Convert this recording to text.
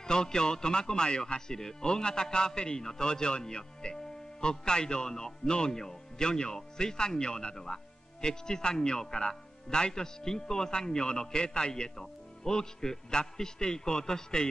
東京苫小牧を走る大型カーフェリーの登場によって、北海道の農業、漁業、水産業などは僻地産業から大都市近郊産業の形態へと大きく脱皮していこうとしている。